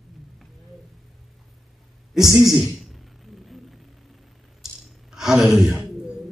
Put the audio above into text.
It's easy. Hallelujah.